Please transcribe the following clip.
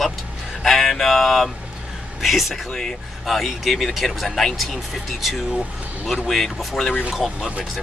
And basically, he gave me the kit. It was a 1952 Ludwig, before they were even called Ludwigs. They